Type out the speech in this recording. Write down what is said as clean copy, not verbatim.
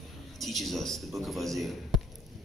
Teaches us, the book of Isaiah.